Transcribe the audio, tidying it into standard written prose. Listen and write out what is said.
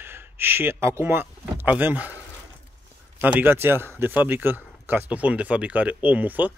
Și acum avem navigația de fabrică, casetofonul de fabrică are o mufă.